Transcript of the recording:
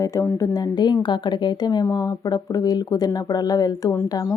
అయితే ఉంటుందండి. ఇంకా అక్కడికైతే మేము అప్పుడప్పుడు వీలు కుదిరినప్పుడల్లా వెళ్తూ ఉంటాము.